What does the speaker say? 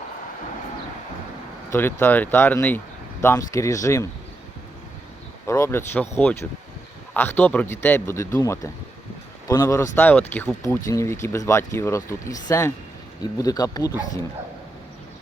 Тоталітарний дамський режим. Роблять, що хочуть. А хто про дітей буде думати? Понавиростає отаких у Путінів, які без батьків ростуть. І все. І буде капут усім.